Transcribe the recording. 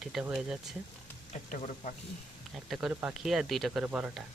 এটা হয়ে যাচ্ছে। একটা করে পাখি, একটা করে পাখি আর দুইটা করে পরোটা।